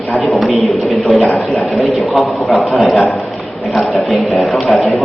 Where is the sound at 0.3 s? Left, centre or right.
Centre.